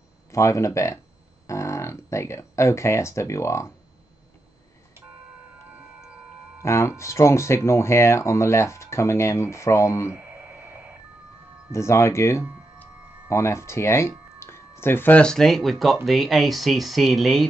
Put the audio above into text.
5 and a bit. And there you go, OKSWR. Strong signal here on the left coming in from the Xiegu on FT8. So firstly, we've got the ACC lead.